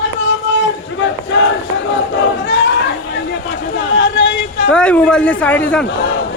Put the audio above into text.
এই মোবাইল নিয়ে সাইডে যান।